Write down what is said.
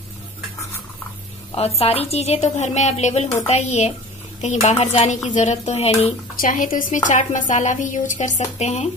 और सारी चीजें तो घर में अवेलेबल होता ही है, कहीं बाहर जाने की जरूरत तो है नहीं। चाहे तो इसमें चाट मसाला भी यूज कर सकते हैं।